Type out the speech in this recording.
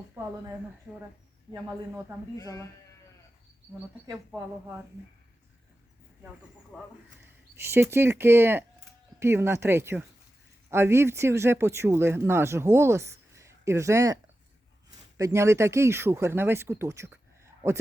Впало, мабуть, вчора. Я малину там різала. Воно таке впало гарне. Я ото поклала. Ще тільки 2:30, а вівці вже почули наш голос і вже підняли такий шухер на весь куточок.